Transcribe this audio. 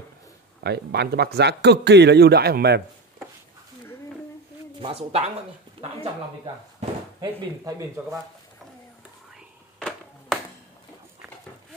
Đấy, bán cho bác giá cực kỳ là ưu đãi và mềm. Mã số 8 bác nhé, 850k. Hết pin, thay pin cho các bác.